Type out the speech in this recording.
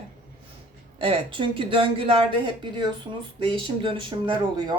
Evet, çünkü döngülerde hep biliyorsunuz değişim dönüşümler oluyor.